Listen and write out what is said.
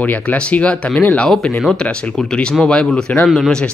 Clásica, también en la Open, en otras. El culturismo va evolucionando, no es